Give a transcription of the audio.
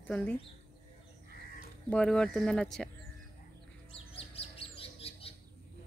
Bore కొడుతుందని వచ్చా.